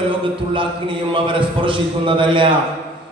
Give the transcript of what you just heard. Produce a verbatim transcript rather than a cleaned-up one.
ലോകത്തുള്ള അഗ്നിയും അവരെ സ്പർശിക്കുന്നതല്ല.